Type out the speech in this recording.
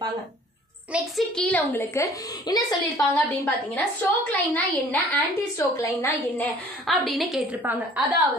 Next கீழே உங்களுக்கு என்ன சொல்லியிருப்பாங்க அப்படின்னு பார்த்தீங்கன்னா, ஸ்டோக் லைன்னா என்ன, ஆன்டி ஸ்டோக் லைன்னா என்ன அப்படின்னு கேட்டிருப்பாங்க. அதாவது